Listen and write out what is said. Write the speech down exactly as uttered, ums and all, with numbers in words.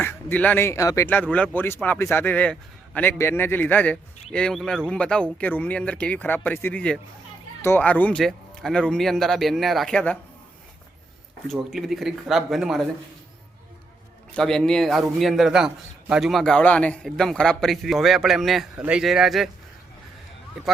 જિલ્લાની અ, Petlad rural police પણ આપણી સાથે છે અને એક બેનને જે લીધા છે એ હું તમને રૂમ બતાવું કે રૂમની અંદર કેવી ખરાબ પરિસ્થિતિ છે. તો આ રૂમ છે અને રૂમની અંદર આ બેનને રાખ્યા હતા. જો, એટલી બધી ખરી ખરાબ ગંધ મારે છે. તો આ બેનની આ રૂમની અંદર હતા, બાજુમાં ગાવડા અને એકદમ ખરાબ પરિસ્થિતિ. હવે આપણે એમને લઈ જઈ રહ્યા છે. એકવાર.